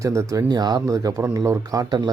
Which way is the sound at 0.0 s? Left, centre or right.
Right.